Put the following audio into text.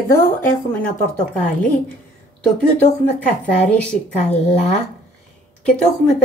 Εδώ έχουμε ένα πορτοκάλι, το οποίο το έχουμε καθαρίσει καλά και το έχουμε